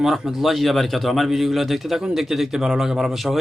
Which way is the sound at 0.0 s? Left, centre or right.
Centre.